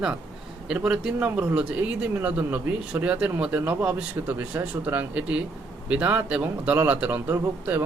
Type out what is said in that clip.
বিদআত। এরপরে 3 নম্বর হলো যে এই ঈদে মিলাদুন্নবী শরীয়তের মধ্যে নব আবিষ্কৃত বিষয়, সুতরাং এটি বিদআত এবং দলালাতের অন্তর্ভুক্ত এবং